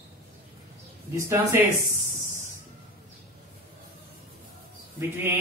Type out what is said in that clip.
Distances between.